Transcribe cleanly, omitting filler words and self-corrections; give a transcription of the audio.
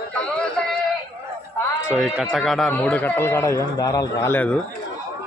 So ఈ కట్టకాడ మూడు కట్టల కాడ ఏం బేరాలు రాలేదు.